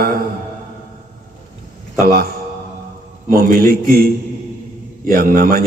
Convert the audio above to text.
Telah memiliki yang namanya